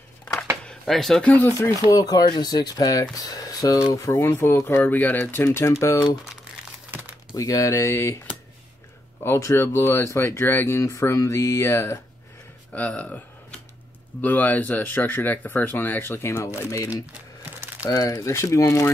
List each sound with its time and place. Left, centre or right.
0.2 s a sound: centre
0.7 s speech: centre
1.2 s speech: left
1.6 s speech: left
2.0 s speech: left
7.3 s speech: left
9.2 s speech: left
10.8 s speech: left
12.7 s speech: centre; by 16.9 s left
17.8 s speech: left